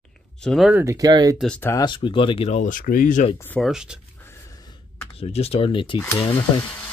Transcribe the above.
So in order to carry out this task, we've got to get all the screws out first. So just ordinary T10, I think.